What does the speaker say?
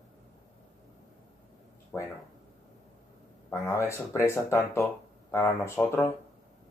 Bueno, van a haber sorpresas tanto para nosotros.